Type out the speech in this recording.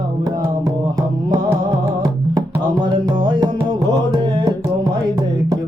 ইয়া মোহাম্মদ, আমার নয়ন ভরে তোমায় দেখব।